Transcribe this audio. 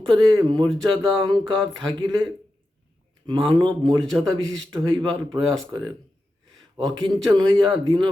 অন্তরে মর্যাদা অহংকার থাকিলে মানব মর্যাদা বিশিষ্ট হইবার প্রয়াস করেন। অকিঞ্চন হইয়া দীন।